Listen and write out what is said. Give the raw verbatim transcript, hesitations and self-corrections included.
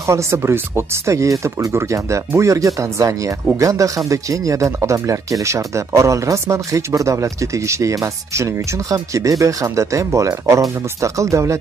Aholisi bir yuz o'ttiztaga yetib ulgurgandi. Bu yerga Tanzaniya, Uganda hamda Keniyadan odamlar kelishardi. Orol rasman hech bir davlatga tegishli emas. Shuning uchun ham Kibebe hamda Tembolar orolni mustaqil davlat.